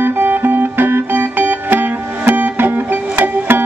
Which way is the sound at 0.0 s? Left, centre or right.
Right.